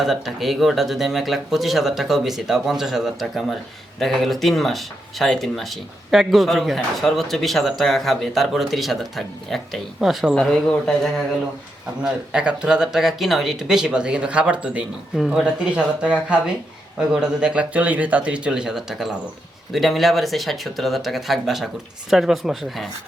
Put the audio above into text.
হাজার টাকা। এই গরুটা যদি আমি 1,25,000 টাকাও বেশি, তাও 50,000 টাকা আমার দেখা গেল 3 মাস 3.5 মাসই এক গরু থেকে। হ্যাঁ, সর্বোচ্চ 20,000 টাকা খাবে, তারপরে 30,000 থাকবে একটাই। মাশাআল্লাহ। আর ওই গরুটাই দেখা গেল আপনার 71,000 টাকা কিনা, ওইটা একটু বেশি পাচ্ছে, কিন্তু খাবার তো দেয়নি, ওইটা 30,000 টাকা খাবে। ওই গরুটা যদি 1,40,000 বেশি, তাও 30-40 হাজার টাকা লাভ হবে। দুইটা মিলে আবার সেই 60-70 হাজার টাকা থাকবে আশা করতেছি। 4-5 মাসে। হ্যাঁ।